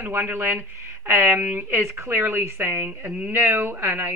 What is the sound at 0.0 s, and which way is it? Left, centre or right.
A woman's voice, right.